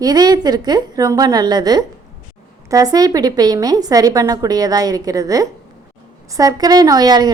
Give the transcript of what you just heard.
இதயத்திற்கு ரொம்ப நல்லது. தசை பிடிப்பையுமே சரி பண்ணக்கூடியதாக இருக்கிறது. சர்க்கரை நோயாளிகள்.